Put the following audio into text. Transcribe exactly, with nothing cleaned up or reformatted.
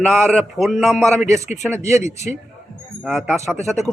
আপনার phone number আমি ডেসক্রিপশানে দিয়ে দিচ্ছি। আহ, তার সাথে সাথে খুব।